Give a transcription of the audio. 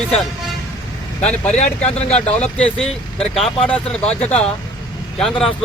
చేశారు. దాన్ని పర్యాటక కేంద్రంగా డెవలప్ చేసి దాన్ని కాపాడాల్సిన బాధ్యత కేంద్ర రాష్ట్ర.